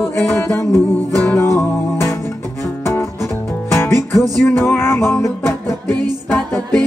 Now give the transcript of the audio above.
Ahead and move along. Because you know I'm all about the bass, about the bass.